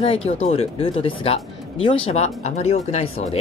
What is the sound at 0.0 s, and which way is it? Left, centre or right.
Speech, left.